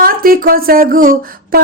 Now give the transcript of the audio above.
కొసగు.